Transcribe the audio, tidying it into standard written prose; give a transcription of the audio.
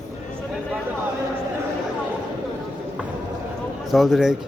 Sol direk.